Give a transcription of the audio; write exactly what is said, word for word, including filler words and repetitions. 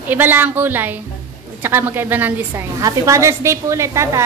Iba lang ang kulay. Tsaka magkaiba ng design. Happy Father's Day po ulit, Tata.